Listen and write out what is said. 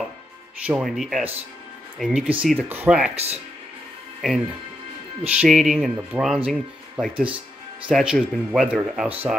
Showing the S. And you can see the cracks and the shading and the bronzing, like this statue has been weathered outside.